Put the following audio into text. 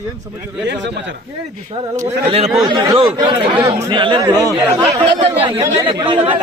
ಅಲ್ಲೇನಪ್ಪ ಗುರು, ನೀ ಅಲ್ಲೇನು ಗುರು?